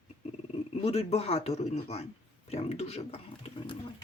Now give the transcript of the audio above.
Будуть багато руйнувань. Прям дуже багато руйнувань.